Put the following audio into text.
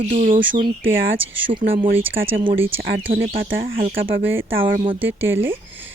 শুধু রসুন, পেঁয়াজ, শুকনা মরিচ, কাঁচা মরিচ আর ধনে পাতা হালকাভাবে তাওয়ার মধ্যে টেলে।